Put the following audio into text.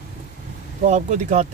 तो आपको दिखाते।